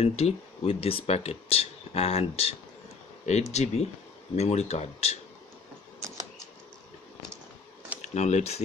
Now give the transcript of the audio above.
With this packet and 8 GB memory card. Now let's see.